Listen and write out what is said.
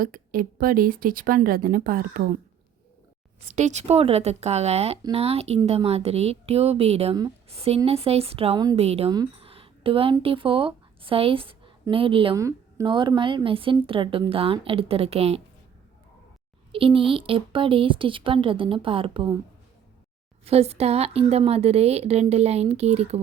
எப்படி ஸ்டிச் பண்ணுறதுன்னு பார்ப்போம். ஸ்டிச் போடுறதுக்காக நான் இந்த மாதிரி டியூப் பீடும் சின்ன size round பீடும் 24 size நீடிலும் normal machine த்ரெட்டும் தான் எடுத்திருக்கேன். இனி எப்படி ஸ்டிச் பண்ணுறதுன்னு பார்ப்போம். ஃபஸ்ட்டாக இந்த மாதிரி ரெண்டு லைன் கீறிக்குவோம்.